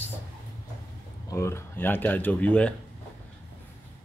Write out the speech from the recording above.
और यहाँ का जो व्यू है।